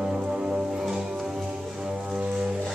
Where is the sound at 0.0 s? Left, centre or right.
Centre.